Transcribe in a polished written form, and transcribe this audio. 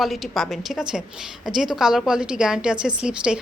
Quality পাবেন, ঠিক আছে? যেহেতু colour quality guarantee আছে, স্লিভসটা।